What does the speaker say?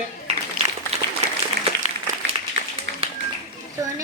सोने.